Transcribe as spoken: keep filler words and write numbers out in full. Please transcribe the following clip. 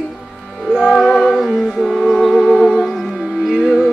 Belongs on you.